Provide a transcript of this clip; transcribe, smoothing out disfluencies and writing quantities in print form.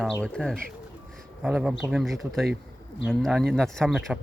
Też. Ale Wam powiem, że tutaj na same